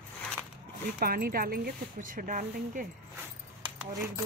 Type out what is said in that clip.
अभी पानी डालेंगे तो कुछ डाल देंगे और एक दो।